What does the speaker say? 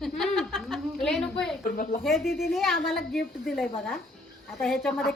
लय नकोय. हे दीदीने आम्हाला गिफ्ट दिलंय बघा. आता ह्याच्यामध्ये.